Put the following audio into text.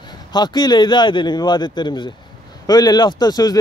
Hakkıyla eda edelim ibadetlerimizi. Öyle lafta sözde.